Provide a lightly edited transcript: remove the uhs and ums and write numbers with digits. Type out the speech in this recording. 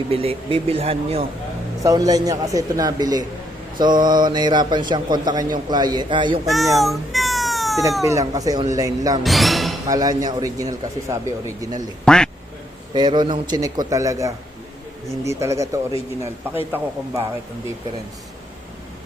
Bibilhan nyo. Sa online niya kasi ito nabili. So, nahirapan siyang kontakan yung client, yung kanyang pinagbilang kasi online lang. Kala niya original kasi sabi original eh. Pero nung chinek ko talaga, hindi talaga to original. Pakita ko kung bakit ang difference.